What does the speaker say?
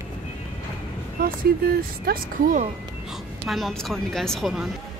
Y'all see this? That's cool. My mom's calling me, guys. Hold on.